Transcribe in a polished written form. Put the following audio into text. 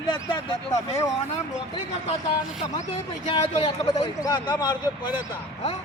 તમે ઓના નોકરી કરતા હતા અને તમારે તો એ પૈસા આવ્યા તો આટલા બધા. પૈસા હતા મારે જો પડ્યા હતા. હા.